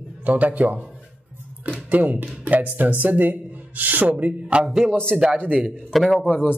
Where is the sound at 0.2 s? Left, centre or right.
Right.